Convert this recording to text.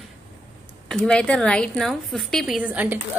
ఇవైతే right now 50 pieces అంటే.